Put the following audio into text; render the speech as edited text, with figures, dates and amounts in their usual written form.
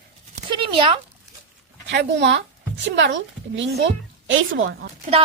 크림이랑 달고마, 신바루, 링고, 에이스원. 그 다음.